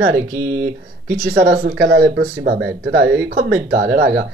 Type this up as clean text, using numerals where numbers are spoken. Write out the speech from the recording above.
Chi ci sarà sul canale prossimamente. Dai, commentate, raga.